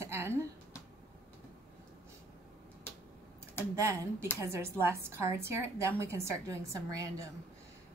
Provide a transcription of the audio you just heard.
To N. And then, because there's less cards here, then we can start doing some random.